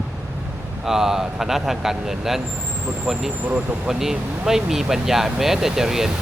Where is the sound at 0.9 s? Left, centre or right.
Centre.